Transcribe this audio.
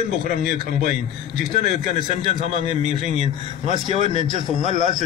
པོ་ཁོ་རང་ངའི་ཁང་པ་ཡིན། འཇིག་རྟེན་ན་ཡོད་མཁན་ནི་སེམས་ཅན་ཚང་མ་ངའི་མིང་སྲིང་ཡིན། ང་སྐྱེ་བ་ལེན་ཅེས་པོ་ང་ལས།